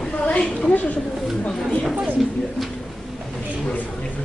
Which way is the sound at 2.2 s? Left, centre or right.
Centre.